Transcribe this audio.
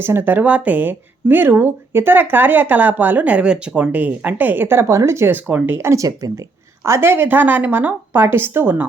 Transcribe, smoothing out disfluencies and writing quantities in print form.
చేసిన తరువాతే మీరు ఇతర కార్యకలాపాలు నెరవేర్చుకోండి, అంటే ఇతర పనులు చేసుకోండి అని చెప్పింది. అదే విధానాన్ని మనం పాటిస్తూ ఉన్నాం.